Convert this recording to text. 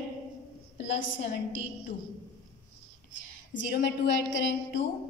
Plus 72, 0 में 2 add करें 2।